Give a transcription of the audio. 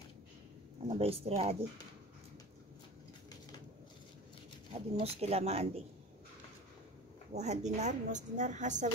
أنا بشتري عادي، هذه مشكلة ما عندي. 1 دينار، نص دينار حسب.